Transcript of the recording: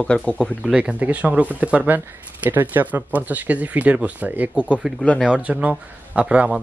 প্রকার কোকোপিটগুলো এখান থেকে সংগ্রহ করতে পারবেন। এটা হচ্ছে আপনার 50 কেজি ফিডের বস্তা। এই কোকোপিটগুলো নেওয়ার জন্য আপনারা আমাদের